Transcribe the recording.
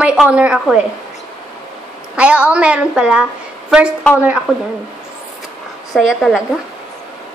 May honor ako eh. Ay, oo, meron pala. First honor ako niyan. Saya talaga.